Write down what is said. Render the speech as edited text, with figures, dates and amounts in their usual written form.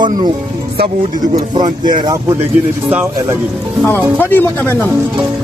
Honno sabu udditugol frontière hakkunde Guinée Bissau e la Guinée? Awa, hoɗi moƴƴa men nana.